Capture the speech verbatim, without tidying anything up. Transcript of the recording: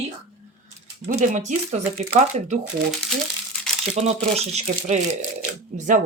Будемо тісто запікати в духовці, щоб воно трошечки при... взяло.